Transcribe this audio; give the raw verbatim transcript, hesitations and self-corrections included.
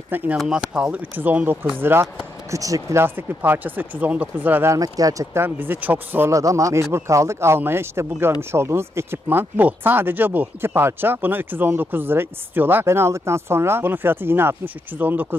İnanılmaz pahalı. üç yüz on dokuz lira. Küçücük plastik bir parçası üç yüz on dokuz lira vermek gerçekten bizi çok zorladı ama mecbur kaldık almaya. İşte bu görmüş olduğunuz ekipman bu. Sadece bu. İki parça. Buna üç yüz on dokuz lira istiyorlar. Ben aldıktan sonra bunun fiyatı yine artmış. üç yüz on dokuz.